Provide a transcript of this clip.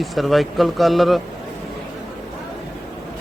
Cervical collar.